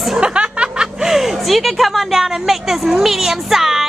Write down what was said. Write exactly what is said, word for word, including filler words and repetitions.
So you can come on down and make this medium-sized.